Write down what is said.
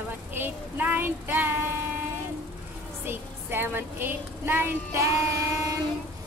8, 9, 10. 6, 7, 8, 9, 10.